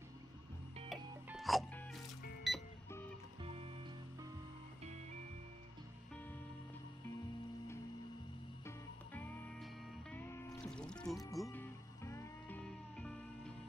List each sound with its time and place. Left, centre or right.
0.8 s music: centre
3.4 s music: centre
8.6 s music: centre